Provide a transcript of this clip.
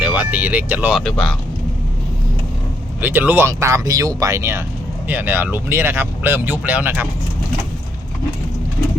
แต่ว่าตีเล็กจะรอดหรือเปล่า หรือจะล่วงตามพิยุไปเนี่ยหลุมนี้นะครับ เริ่มยุบแล้วนะครับ